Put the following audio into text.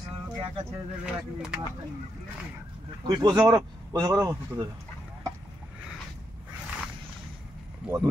একা ছেড়ে দেবে মাছটা নিয়ে, ঠিক আছে? তুই প্রশ্ন করো, প্রশ্ন করো, হতে দেবে।